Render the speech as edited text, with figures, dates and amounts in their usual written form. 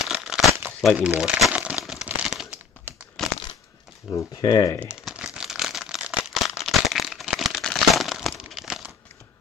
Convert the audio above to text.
Slightly more. Okay.